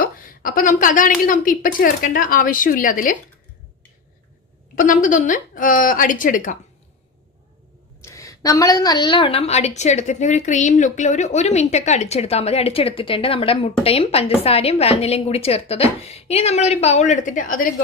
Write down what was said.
അപ്പൊ നമുക്ക് അതാണെങ്കിൽ നമുക്ക് ഇപ്പൊ ചേർക്കേണ്ട ആവശ്യമില്ല അതില്. അപ്പൊ നമുക്കിതൊന്ന് അടിച്ചെടുക്കാം. നമ്മളത് നല്ലവണ്ണം അടിച്ചെടുത്തിട്ട് ഒരു ക്രീം ലുക്കിൽ ഒരു മിനിറ്റൊക്കെ അടിച്ചെടുത്താൽ മതി. അടിച്ചെടുത്തിട്ടുണ്ട് നമ്മുടെ മുട്ടയും പഞ്ചസാരയും വാനിലയും കൂടി ചേർത്തത്. ഇനി നമ്മളൊരു ബൗൾ എടുത്തിട്ട് അതിൽ